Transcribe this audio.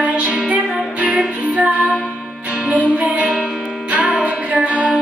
Je t'aime un peu plus fort, mais m'aime encore.